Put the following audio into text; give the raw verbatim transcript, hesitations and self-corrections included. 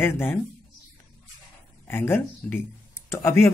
Less than angle D. तो अभी।